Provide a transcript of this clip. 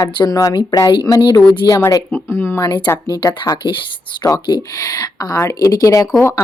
তার জন্য আমি প্রায় মানে রোজই আমার এক মানে চাটনিটা থাকে স্টকে। আর এদিকে দেখো।